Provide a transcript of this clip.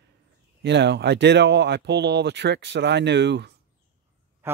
You know, I pulled all the tricks that I knew how.